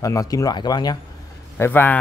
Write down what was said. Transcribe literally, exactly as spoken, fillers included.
Nọt kim loại các bác nhé. Đấy, và.